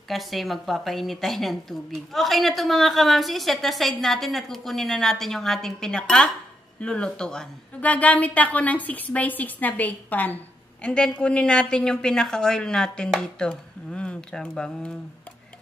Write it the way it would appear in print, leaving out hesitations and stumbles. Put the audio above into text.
Kasi magpapainit tayo ng tubig. Okay na to mga kamamsi, set aside natin at kukunin na natin yung ating pinaka lulutuan. So, gagamit ako ng 6x6 na bake pan. And then, kunin natin yung pinaka-oil natin dito. Sambang.